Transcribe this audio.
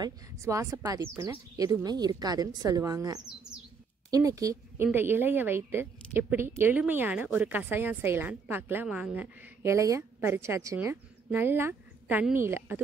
சுவாச பாதிப்புன்னு எதுவுமே இருக்காதுன்னு சொல்லுவாங்க. இன்னைக்கு இந்த இலையை வைத்து எப்படி எளிமையான ஒரு கஷாயம் செய்யலான்னு பார்க்கலாம் வாங்க. இலையை பறிச்சாச்சுங்க. நல்லா தண்ணியில், அது